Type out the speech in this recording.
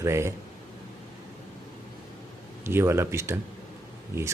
रहे हैं। ये वाला पिस्टन ये।